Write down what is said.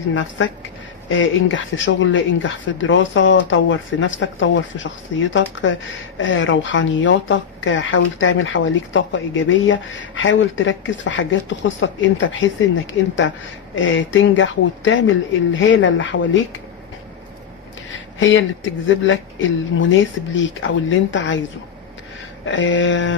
لنفسك، انجح في شغل، انجح في دراسة، طور في نفسك، طور في شخصيتك، روحانياتك، حاول تعمل حواليك طاقة إيجابية، حاول تركز في حاجات تخصك انت بحيث انك انت تنجح وتعمل الهالة اللي حواليك هي اللي بتجذب لك المناسب ليك أو اللي انت عايزه.